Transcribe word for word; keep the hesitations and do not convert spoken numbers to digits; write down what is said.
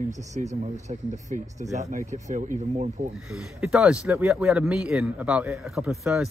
This season where we've taken defeats, does Yeah. that make it feel even more important for you? It does. Look, we, we had a meeting about it a couple of Thursdays.